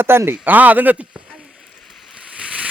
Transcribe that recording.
കത്താണ്ട്. ആ, അതും കത്തി.